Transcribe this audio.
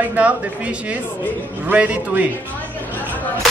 Right now the fish is ready to eat.